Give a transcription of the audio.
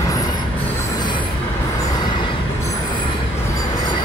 (no speech)